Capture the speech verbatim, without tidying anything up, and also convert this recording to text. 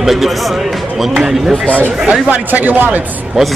Magnificent. One, two, three, four, five. Everybody check your wallets. What's